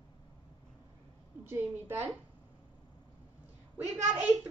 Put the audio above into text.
Jamie Benn. We've got a